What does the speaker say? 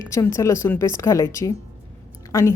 1 चमचा लसूण पेस्ट घालायची आणि.